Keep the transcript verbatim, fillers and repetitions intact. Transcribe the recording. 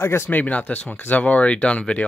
I guess maybe not this one, because I've already done a video.